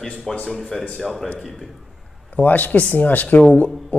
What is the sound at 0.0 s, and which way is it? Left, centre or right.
Speech, centre.